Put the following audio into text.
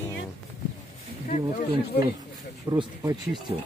Дело в том, что просто почистил.